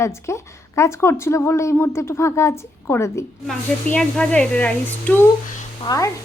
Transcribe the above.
আজকে কাজ করছিল বলে এই মুহূর্তে একটু ফাঁকা আছে, করে দিই। মাংসের পেঁয়াজ ভাজা, এটা রাইস 2, আর।